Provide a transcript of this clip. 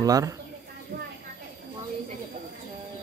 Ular.